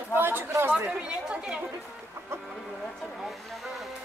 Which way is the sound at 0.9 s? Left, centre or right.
Centre.